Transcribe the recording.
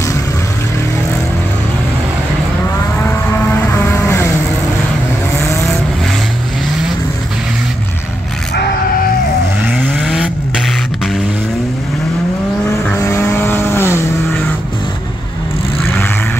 (no speech)